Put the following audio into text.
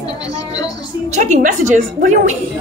Checking messages? What do you mean?